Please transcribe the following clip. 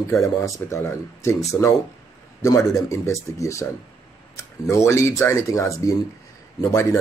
Carry them hospital and things. So now, they might do them investigation. No leads or anything has been, nobody.